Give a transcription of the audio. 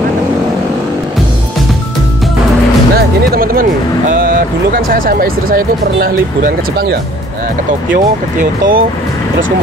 Nah, ini teman-teman, dulu kan saya sama istri saya itu pernah liburan ke Jepang ya. Nah, ke Tokyo, ke Kyoto, terus kemudian